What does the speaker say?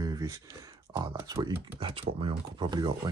Movies. Oh, that's what my uncle probably got when.